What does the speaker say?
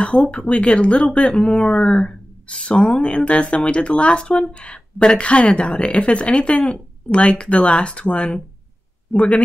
I hope we get a little bit more song in this than we did the last one, but I kind of doubt it. If it's anything like the last one, we're gonna